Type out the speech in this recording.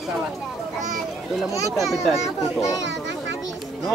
Kyllä mun pitää pitää, että putoaa. No.